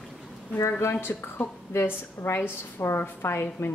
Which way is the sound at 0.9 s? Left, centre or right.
Left.